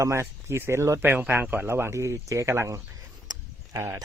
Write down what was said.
เรามา present รถไปพลางๆก่อนระหว่างที่เจ๊กำลัง